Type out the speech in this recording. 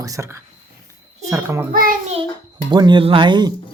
सारखा सारखा मग. बनेल नाही.